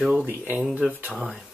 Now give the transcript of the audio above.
Till the end of time.